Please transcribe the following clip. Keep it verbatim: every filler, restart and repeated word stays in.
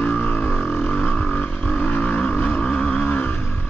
(no speech)